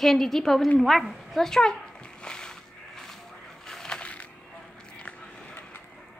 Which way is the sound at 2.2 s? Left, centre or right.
Centre.